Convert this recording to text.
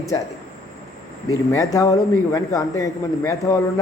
మీరు మేధావులు, మీకు వెనక అనేక మంది మేధావులు ఉన్నారు.